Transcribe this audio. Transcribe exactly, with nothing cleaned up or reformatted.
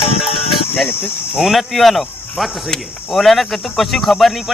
લે લે, પી. હું નથી પીવાનો. बात तो सही है। ઓલાને કીધું કશું ખબર નહીં.